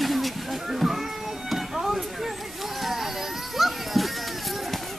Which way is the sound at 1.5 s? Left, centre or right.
Centre.